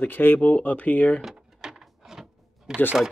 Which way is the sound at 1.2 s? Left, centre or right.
Centre.